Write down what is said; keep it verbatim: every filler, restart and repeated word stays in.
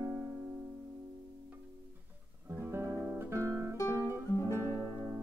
(no speech)